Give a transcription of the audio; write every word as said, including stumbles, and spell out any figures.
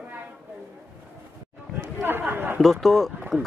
दोस्तों।